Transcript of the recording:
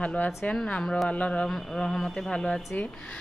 ভালো আছেন। আমরাও আল্লাহর রহমতে ভালো আছি।